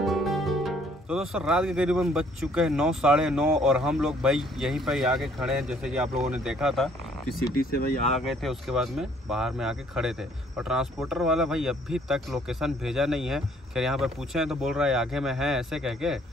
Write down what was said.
तो दोस्तों रात के करीबन बज चुके हैं 9, 9:30 और हम लोग भाई यहीं पर ही आके खड़े हैं। जैसे कि आप लोगों ने देखा था कि सिटी से भाई आ गए थे, उसके बाद में बाहर में आके खड़े थे और ट्रांसपोर्टर वाला भाई अभी तक लोकेशन भेजा नहीं है। खैर यहाँ पर पूछे हैं तो बोल रहा है आगे में है ऐसे कह के।